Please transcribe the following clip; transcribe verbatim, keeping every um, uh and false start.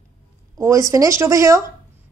O is finished over here.